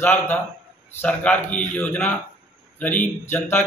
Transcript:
था। सरकार की ये योजना गरीब जनता।